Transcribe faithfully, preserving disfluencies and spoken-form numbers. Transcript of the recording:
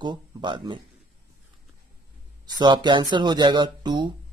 को बाद में। सो, आपका आंसर हो जाएगा टू।